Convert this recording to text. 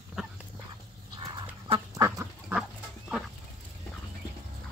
(no speech)